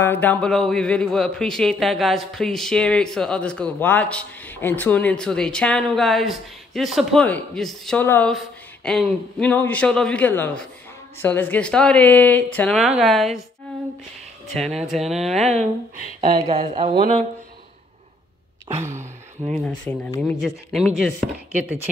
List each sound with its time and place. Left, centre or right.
0.0 s a man's voice: centre
14.5 s a man's voice: centre
16.2 s speech: right
18.8 s a sound: centre
19.6 s a man's voice: centre